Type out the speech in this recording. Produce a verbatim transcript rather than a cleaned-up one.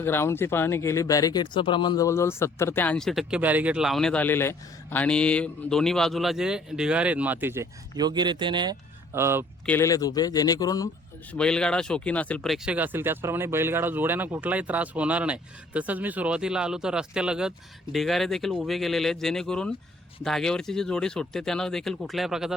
ग्राउंडची पाहणी केली. बॅरिकेडचं प्रमाण जवळजवळ सत्तर ते ऐंशी टक्के बॅरिकेड लावण्यात आलेलं आहे आणि दोन्ही बाजूला जे ढिगारे आहेत मातीचे, योग्य रीतीने अ, केलेले आहेत उभे, जेणेकरून बैलगाडा शौकीन असेल, प्रेक्षक असेल, त्याचप्रमाणे बैलगाडा जोड्यांना कुठलाही त्रास होणार नाही. तसंच मी सुरुवातीला आलो तर रस्त्यालगत ढिगारे देखील उभे केलेले आहेत, जेणेकरून धागेवरची जी जोडी सुटते त्यांना देखील कुठल्याही प्रकारचा.